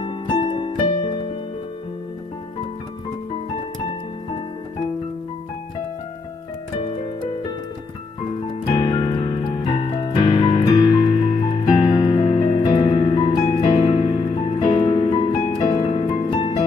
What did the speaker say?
(no speech)